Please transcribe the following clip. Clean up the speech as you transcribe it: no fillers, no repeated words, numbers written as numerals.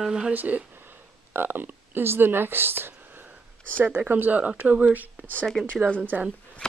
Don't know how to say it. Is the next set that comes out October 2nd, 2010.